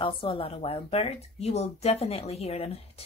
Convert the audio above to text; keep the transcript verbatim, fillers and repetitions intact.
Also a lot of wild birds. You will definitely hear them.